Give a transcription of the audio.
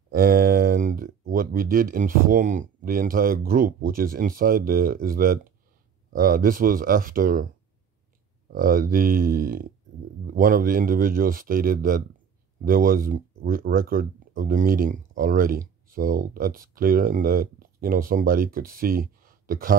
And what we did inform the entire group, which is inside there, is that this was after the one of the individuals stated that there was record of the meeting already. So that's clear, and that, you know, somebody could see the